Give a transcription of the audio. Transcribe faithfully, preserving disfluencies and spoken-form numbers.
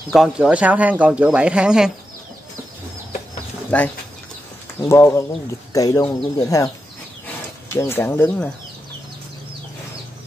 Con chữa sáu tháng, con chữa bảy tháng ha. Đây, con bô con cũng cực kỳ luôn, quý chị thấy không? Chân cẳng đứng nè.